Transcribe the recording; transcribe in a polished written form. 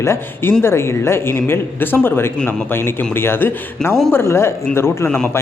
இந்த ரயிலில் இனிமேல் டிசம்பர் வரைக்கும் நம்ம பயணிக்க முடியாது. நவம்பரில் இந்த ரூட்டில் நம்ம